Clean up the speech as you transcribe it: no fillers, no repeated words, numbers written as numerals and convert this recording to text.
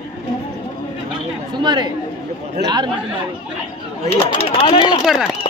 சுமாரு யாரு மட்டும் சூப்பர்.